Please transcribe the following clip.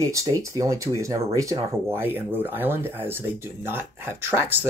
States, the only two he has never raced in are Hawaii and Rhode Island, as they do not have tracks.